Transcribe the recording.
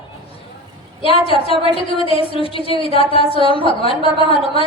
या चर्चा बैठकीमध्ये सृष्टीचे विधाता स्वयं भगवान बाबा हनुमान.